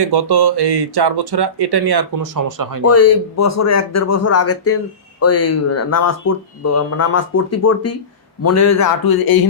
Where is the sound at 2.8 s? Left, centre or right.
Left.